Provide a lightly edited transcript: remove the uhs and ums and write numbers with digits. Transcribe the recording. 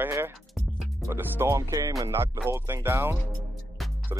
Right here. But the storm came and knocked the whole thing down. So